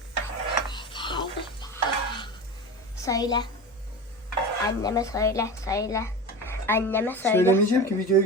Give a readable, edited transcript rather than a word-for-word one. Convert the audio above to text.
Söyle. Anneme söyle, söyle. Anneme söyle. Söylemeyeceğim ki videoyu.